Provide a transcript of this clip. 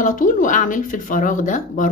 على طول، واعمل في الفراغ ده.